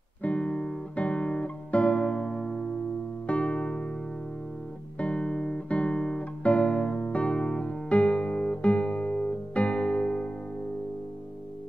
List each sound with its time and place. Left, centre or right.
0.2 s guitar: left
3.3 s music: left
4.9 s guitar: left